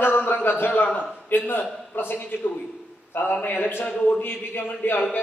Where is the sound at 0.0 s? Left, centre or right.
Left.